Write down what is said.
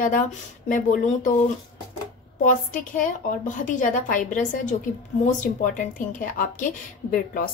ज़्यादा मैं बोलूँ तो पौष्टिक है और बहुत ही ज़्यादा फाइबरस है, जो कि most important thing है आपके वेट लॉस।